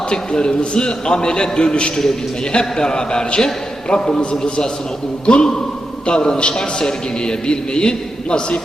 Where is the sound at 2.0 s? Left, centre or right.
Centre.